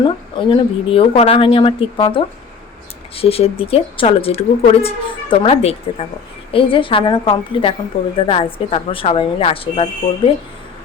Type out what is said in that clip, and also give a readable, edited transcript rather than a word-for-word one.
ওই জন্য ভিডিও করা হয়নি আমার ঠিক মতো। শেষের দিকে চলো যেটুকু করেছি তোমরা দেখতে থাকো। এই যে সাজানো কমপ্লিট, এখন প্রবেশ দাদা আসবে, তারপর সবাই মিলে আশীর্বাদ করবে।